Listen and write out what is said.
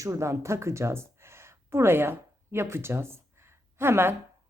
Şuradan takacağız. Buraya yapacağız. Hemen.